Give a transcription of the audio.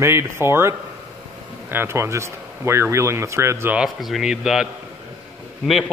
Made for it. Antoine's just wire wheeling the threads off because we need that nipple.